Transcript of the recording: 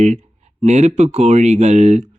நெருப்பு கோழிகள்.